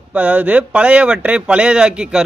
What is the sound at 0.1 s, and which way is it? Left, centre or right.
A man's voice, right.